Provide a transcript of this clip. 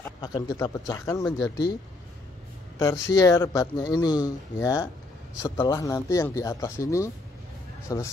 Akan kita pecahkan menjadi tersier batnya ini ya, setelah nanti yang di atas ini selesai.